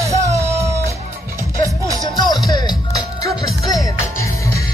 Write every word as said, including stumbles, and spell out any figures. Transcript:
Vespucio Norte, represent.